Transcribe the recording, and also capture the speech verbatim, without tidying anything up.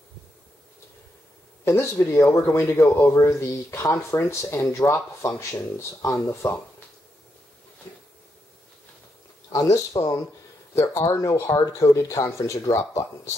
In this video, we're going to go over the conference and drop functions on the phone. On this phone, there are no hard-coded conference or drop buttons.